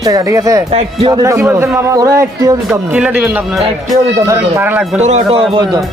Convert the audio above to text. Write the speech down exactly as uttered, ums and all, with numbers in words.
টাকা, ঠিক আছে? আপনার কি একটিও দিতাম না। বলছেন মামা? তোরা একটিও দিতাম না। কিলে দিবেন না আপনারা? একটিও দিতাম না। ধরেন, ভাড়া লাগবে না। তোরা অটো অবৈধ।